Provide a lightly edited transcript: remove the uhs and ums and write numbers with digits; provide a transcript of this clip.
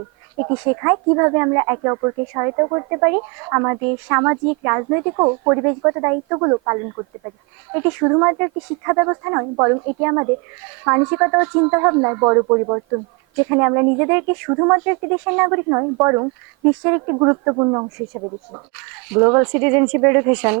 এটি শেখায় কিভাবে আমরা একে অপরকে সহায়তা করতে পারি, আমাদের সামাজিক, রাজনৈতিক ও পরিবেশগত দায়িত্বগুলো পালন করতে পারি। এটি শুধুমাত্র একটি শিক্ষা ব্যবস্থা নয়, বরং এটি আমাদের মানসিকতা ও চিন্তাভাবনার বড় পরিবর্তন, যেখানে আমরা নিজেদেরকে শুধুমাত্র একটি দেশের নাগরিক নয়, বরং বিশ্বের একটি গুরুত্বপূর্ণ অংশ হিসেবে দেখি। Global citizenship education.